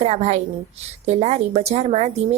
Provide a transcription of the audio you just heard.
બકરાભાઈની. તે લારી બજારમાં ધીમે.